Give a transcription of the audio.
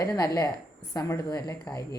നല്ല നമ്മുടെ നല്ല കാര്യം.